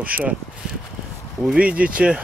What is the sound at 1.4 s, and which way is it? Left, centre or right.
Speech, centre.